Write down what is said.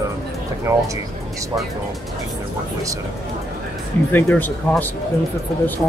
technology, the smartphone, into their workplace setting. Do you think there's a cost benefit for this?